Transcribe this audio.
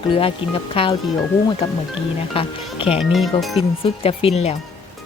เกลือกินกับข้าวที่เราหุงไว้กับเมื่อกี้นะคะ แค่นี้ก็ฟินสุดจะฟินแล้ว